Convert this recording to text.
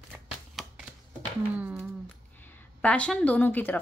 Passion दोनों की तरफ।